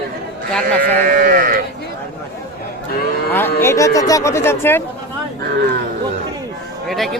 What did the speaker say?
4 মাস। আর এটা চাচা কত যাচ্ছেন? এটা কি?